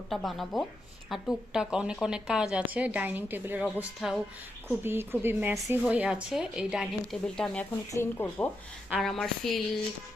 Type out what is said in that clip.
বানাবো। আর টুকটাক অনেক অনেক কাজ আছে। ডাইনিং টেবিলের অবস্থাও খুবই খুবই মেসি হয়ে আছে। এই ডাইনিং টেবিলটা আমি এখন ক্লিন করব। আর আমার ফিল।